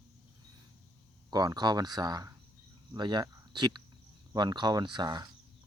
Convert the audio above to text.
ก่อนเข้าพรรษา ระยะชิด วันเข้าพรรษา